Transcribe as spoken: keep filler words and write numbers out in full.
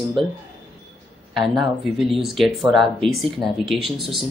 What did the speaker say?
Symbol. And now we will use get for our basic navigation. So